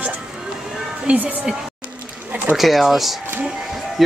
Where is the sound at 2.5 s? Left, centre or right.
Centre.